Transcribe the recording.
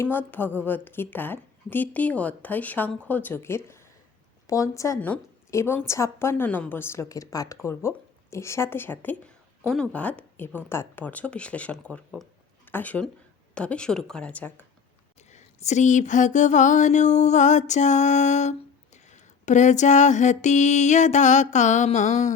শ্রীমদ্ভগবদ্গীতার দ্বিতীয় অধ্যায় সাংখ্যযোগের 55 এবং 56 নম্বর শ্লোকের পাঠ করব। এর সাথে সাথে অনুবাদ এবং তাৎপর্য বিশ্লেষণ করব। আসুন তবে শুরু করা যাক। শ্রীভগবানুবাচ, প্রজাহতি যদা কামান।